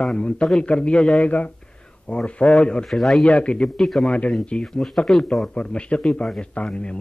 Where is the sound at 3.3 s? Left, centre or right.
Left.